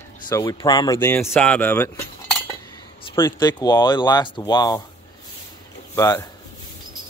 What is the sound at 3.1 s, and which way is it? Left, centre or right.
Speech, centre.